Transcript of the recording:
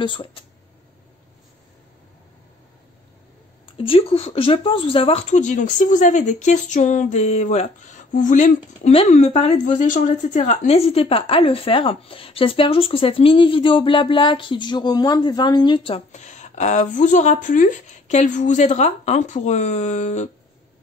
Le souhaite. Du coup, je pense vous avoir tout dit. Donc si vous avez des questions, voilà, vous voulez même me parler de vos échanges, etc., n'hésitez pas à le faire. J'espère juste que cette mini vidéo blabla qui dure au moins de 20 minutes vous aura plu, qu'elle vous aidera, hein, pour